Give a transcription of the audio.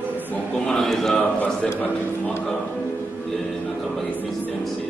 Bon, kombo na eza Pasteur Patrick Mwaka, nakambaka église MC.